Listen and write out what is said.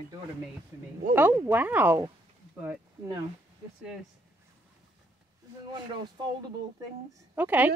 Daughter made for me. Whoa. Oh, wow. But no, this is one of those foldable things. Okay.